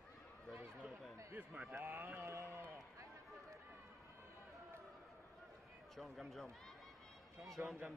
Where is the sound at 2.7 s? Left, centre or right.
Right.